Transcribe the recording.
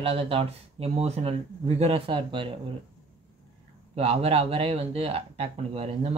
இல்லாத thoughts, emotional, விகரஸாக இருப்பார் அவர். அவரே வந்து அட்டாக் பண்ணிக்குவார். இந்த.